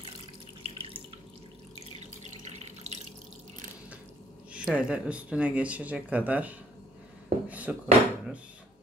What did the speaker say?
Şöyle üstüne geçecek kadar su koyuyoruz.